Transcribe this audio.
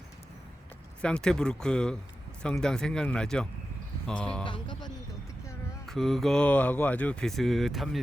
상테부르크 성당 생각나죠? 그러니까 안 가봤는데 어떻게 알아? 그거하고 아주 비슷합니다.